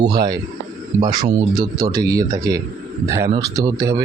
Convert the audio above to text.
গুহায় বা সমুদ্রের তটে গিয়ে তাকে ধ্যানস্থ হতে হবে।